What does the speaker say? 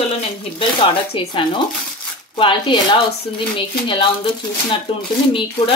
నేను hip belt order చేశాను. Quality ఎలా వస్తుంది, మేకింగ్ ఎలా ఉందో చూసినట్టు ఉంటుంది. మీకు కూడా.